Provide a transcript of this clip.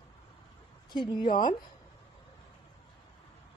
Can you yawn?